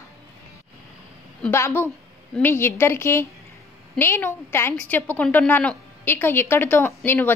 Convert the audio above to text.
బాబు, మీ ఇద్దరికీ నేను thanks చెప్పుకుంటున్నాను. ఇక ఇక్కడితో నేను.